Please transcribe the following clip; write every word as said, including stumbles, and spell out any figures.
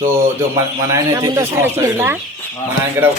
So మా మా నాయన అయితే తీసుకొని వస్తాడు. మా నాయన కూడా.